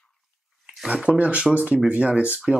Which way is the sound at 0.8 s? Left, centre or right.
Right.